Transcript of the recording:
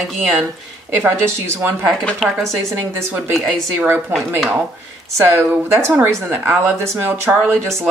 Again, if I just use one packet of taco seasoning, this would be a 0-point meal. So that's one reason that I love this meal. Charlie just